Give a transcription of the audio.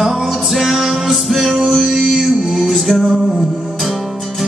All the time I spent with you is gone.